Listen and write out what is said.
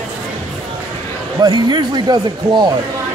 But he usually doesn't claw it.